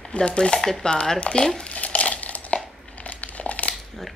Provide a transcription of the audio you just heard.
Da queste parti.